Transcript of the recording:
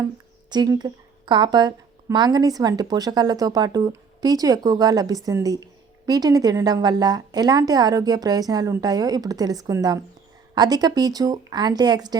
Zinc, copper, manganese వంటి పోషకాలతో పాటు పీచు ఎక్కువగా లభిస్తుంది. వీటిని తినడం వల్ల ఎలాంటి ఆరోగ్య ప్రయోజనాలు ఉంటాయో ఇప్పుడు తెలుసుకుందాం. అధిక పీచు, యాంటీ ఆక్సిడెంట్.